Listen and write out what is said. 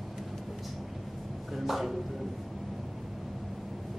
Current चालू.